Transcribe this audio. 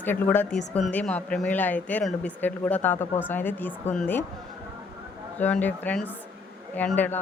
బిస్కెట్లు కూడా తీసుకుంది మా ప్రమీళ అయితే. 2 బిస్కెట్లు కూడా తాత కోసం అయితే తీసుకుంది. చూడండి ఫ్రెండ్స్, ఎండ ఎలా.